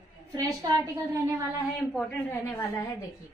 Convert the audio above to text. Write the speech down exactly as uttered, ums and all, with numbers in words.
Fresh का article रहने वाला है, इंपॉर्टेंट रहने वाला है। देखिए।